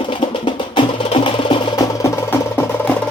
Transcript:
(no speech)